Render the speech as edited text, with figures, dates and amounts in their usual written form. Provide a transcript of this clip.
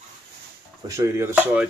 If I show you the other side.